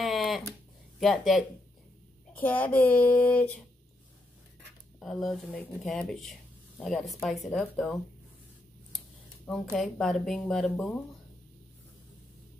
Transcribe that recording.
Got that cabbage. I love Jamaican cabbage. I got to spice it up though. Okay, bada bing, bada boom.